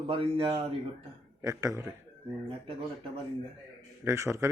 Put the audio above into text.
বারিন্দা আর এই ঘরটা। একটা ঘরে? একটা ঘর, একটা বারিন্দা। এটা কি সরকারি?